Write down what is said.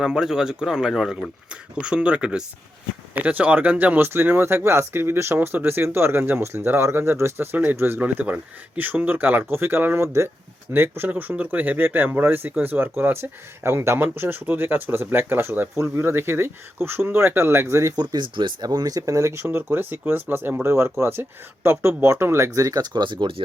নাম্বারে যোগাযোগ করে অনলাইনে অর্ডার করবেন। খুব সুন্দর একটা ড্রেস। এটা হচ্ছে অর্গানজা মসলিনের মধ্যে থাকবে। আজকের ভিডিওর সমস্ত ড্রেসে কিন্তু অর্গানজা মসলিন। যারা অর্গানজা ড্রেস চাচ্ছিলেন, এই ড্রেসগুলো নিতে পারেন। কি সুন্দর কালার, কফি কালারের মধ্যে নেক পোর্শনে খুব সুন্দর করে হেভি একটা embroidery sequence work করা আছে এবং দামান পোর্শনে সুতো দিয়ে কাজ করা আছে, ব্ল্যাক কালার সুতো। ফুল ভিউটা দেখিয়ে দিই। খুব সুন্দর একটা luxury four piece dress এবং নিচে প্যানেলে কি সুন্দর করে sequence plus embroidery work করা আছে। Top to bottom luxury কাজ করা আছে, গর্জিয়াস।